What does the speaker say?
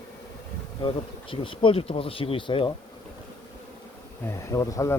이것도 지금 숯벌집도 벌써 지고 있어요. 예, 이것도 산란.